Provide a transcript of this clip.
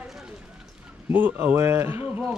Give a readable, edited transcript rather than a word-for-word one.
မ့ၢ်အဝဲ